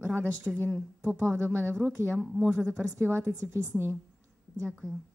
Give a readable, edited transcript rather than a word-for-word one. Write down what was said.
Рада, що він попав до мене в руки, я можу тепер співати ці пісні. Дякую.